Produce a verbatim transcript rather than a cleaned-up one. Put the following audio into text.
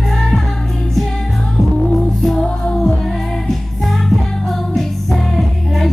让一切都无所谓。I can only say。来。